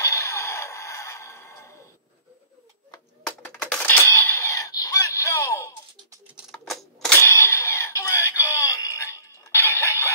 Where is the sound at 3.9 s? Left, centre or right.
Left.